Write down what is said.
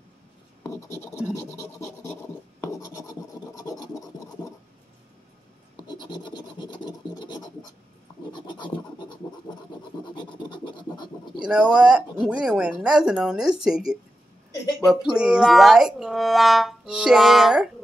You know what? We didn't win nothing on this ticket. But please like, share,